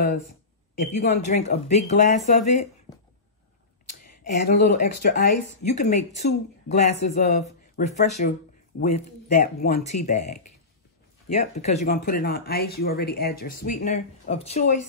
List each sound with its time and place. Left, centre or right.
0.7 s speech: left
4.0 s speech: left